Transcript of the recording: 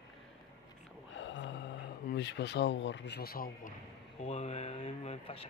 مش بصور، مش بصور، هو ما ينفعش.